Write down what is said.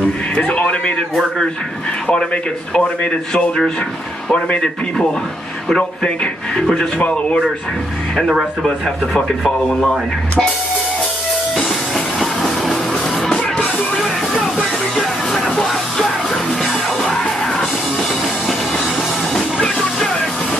Is automated workers, automated soldiers, automated people who don't think, who just follow orders, and the rest of us have to fucking follow in line.